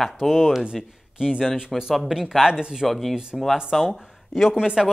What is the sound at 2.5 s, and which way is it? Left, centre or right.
Speech, right.